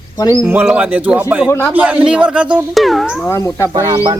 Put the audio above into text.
પણ મળવા દે જો. ડોશી ડોહો ના પાડી. 2 મિનિટ વાર કરતો. મારા મોટા ભાઈ.